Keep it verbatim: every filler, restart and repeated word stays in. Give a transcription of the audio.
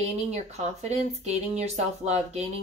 Gaining your confidence, gaining your self-love, gaining